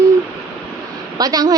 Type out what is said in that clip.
Patang.